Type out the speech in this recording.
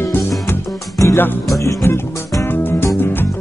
İlahlaştırmak.